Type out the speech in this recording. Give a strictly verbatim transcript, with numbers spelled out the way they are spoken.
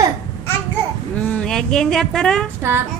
Egg ఏం చేస్తారు? Star.